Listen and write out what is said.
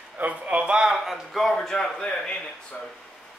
Of the garbage out of that in it, so.